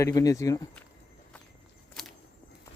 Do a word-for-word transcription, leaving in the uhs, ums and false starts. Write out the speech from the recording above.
Ready பண்ணி வச்சுக்கணும்.